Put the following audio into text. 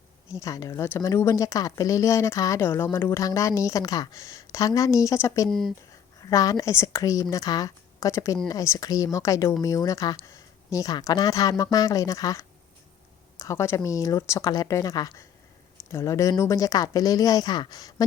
นี่ค่ะ เดี๋ยวเราจะมาดูบรรยากาศไปเรื่อยๆนะคะ เดี๋ยวเรามาดูทางด้านนี้กันค่ะ ทางด้านนี้ก็จะเป็นร้านไอศครีมนะคะ ก็จะเป็นไอศครีมฮอกไกโดมิลนะคะ นี่ค่ะ ก็น่าทานมากๆเลยนะคะ เขาก็จะมีรสช็อกโกแลตด้วยนะคะ เดี๋ยวเราเดินดูบรรยากาศไปเรื่อยๆค่ะ